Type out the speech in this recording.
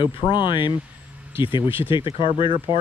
Prime, do you think we should take the carburetor apart?